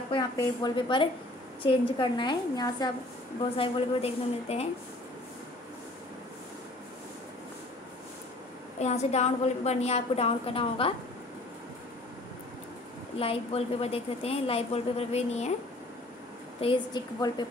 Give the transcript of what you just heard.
आपको यहाँ पे वॉलपेपर चेंज करना है। यहाँ से आप बहुत सारे वॉलपेपर देखने मिलते हैं। यहाँ से डाउन वॉलपेपर नहीं है, आपको डाउन करना होगा। लाइव वॉलपेपर देख लेते हैं, लाइव वॉलपेपर भी नहीं है तो ये स्टिक वॉलपेपर।